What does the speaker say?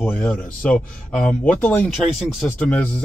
Toyota. So what the lane tracing system is, is